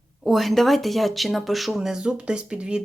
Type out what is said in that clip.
Ой, давайте я чи напишу внизу десь під відео.